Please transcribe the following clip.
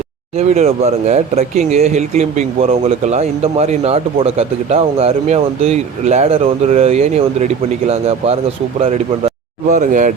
இந்த வீடியோவில் பாருங்கள், trekking hill climbing போகிறவங்களுக்கெல்லாம் இந்த மாதிரி நாட்டு போட கற்றுக்கிட்டா அவங்க அருமையாக வந்து லேடரை வந்து ஏணியை வந்து ரெடி பண்ணிக்கலாங்க. பாருங்கள், சூப்பராக ரெடி பண்ணுறாங்க பாருங்கள்.